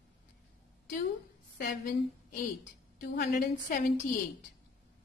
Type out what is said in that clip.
278, 278.